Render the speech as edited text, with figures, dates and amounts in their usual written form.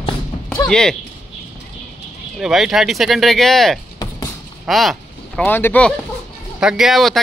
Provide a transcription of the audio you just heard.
ये अरे भाई 30 सेकंड रह गए। हाँ कमान दीपू, थक गया वो, थक।